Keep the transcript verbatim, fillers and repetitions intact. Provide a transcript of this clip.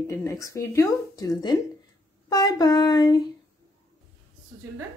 In next video. Till then, bye bye. So children,